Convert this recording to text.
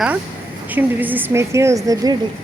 Şimdi biz İsmet Yağız'la birlikte.